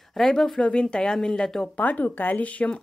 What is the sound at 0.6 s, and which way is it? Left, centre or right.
Speech, left.